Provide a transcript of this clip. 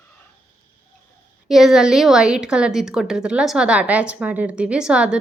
S, ಅಲ್ಲಿ white ಕಲರ್ದು ಇದು ಕೊಟ್ಟಿರ್ತಾರಲ್ಲ, ಸೊ ಅದು ಅಟ್ಯಾಚ್ ಮಾಡಿರ್ತೀವಿ. ಸೊ ಅದು.